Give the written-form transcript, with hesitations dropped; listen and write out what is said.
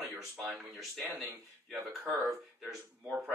Of your spine. When you're standing, you have a curve, there's more pressure.